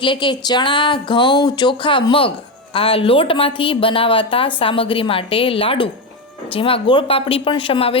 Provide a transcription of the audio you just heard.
એટલે કે ચણા, ઘઉં, ચોખા, મગ આ લોટમાંથી બનાવાતા સામગ્રી માટે લાડુ, જેમાં ગોળ પાપડી પણ સમાવેશ.